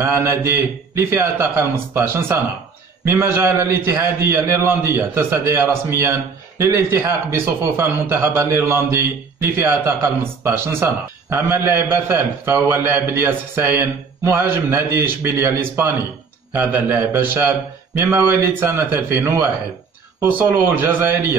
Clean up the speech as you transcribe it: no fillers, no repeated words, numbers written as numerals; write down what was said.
مع ناديه لفئة أقل من 16 سنة، مما جعل الاتحادية الإيرلندية تستدعي رسميا للالتحاق بصفوف المنتخب الإيرلندي لفئة أقل من 16 سنة. أما اللاعب الثالث فهو اللاعب الياس حسين مهاجم نادي إشبيليا الإسباني. هذا اللاعب الشاب من مواليد سنة 2001، أصوله الجزائرية.